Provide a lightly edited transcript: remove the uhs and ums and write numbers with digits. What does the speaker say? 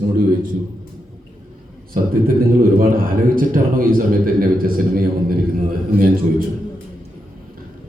ചോദിച്ചു, സത്യത്തിൽ നിങ്ങൾ ഒരുപാട് ആലോചിച്ചിട്ടാണോ ഈ സമയത്ത് എന്നെ വെച്ച സിനിമയെ വന്നിരിക്കുന്നത് എന്ന് ഞാൻ ചോദിച്ചു.